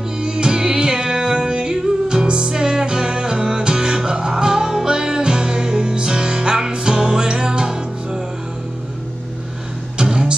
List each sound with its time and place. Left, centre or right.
0.2 s music: right
9.9 s music: centre